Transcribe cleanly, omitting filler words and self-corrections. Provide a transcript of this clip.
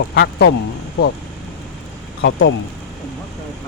ผักต้ม พวก ข้าวต้ม